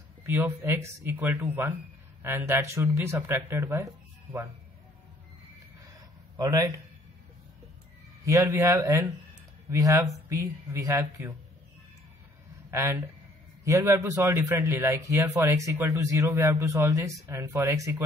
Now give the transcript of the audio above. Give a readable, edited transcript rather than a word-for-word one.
P of x equal to 1, and that should be subtracted by 1. Alright, here we have n, we have p, we have q, and here we have to solve differently. Like here for x equal to 0 we have to solve this, and for x equal